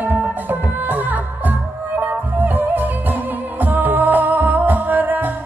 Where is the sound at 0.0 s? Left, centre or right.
Right.